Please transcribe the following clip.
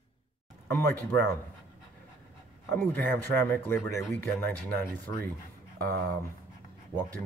I'm Mikey Brown. I moved to Hamtramck Labor Day weekend, 1993. Walked in.